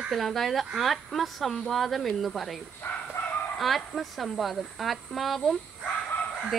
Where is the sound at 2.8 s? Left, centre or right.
Left.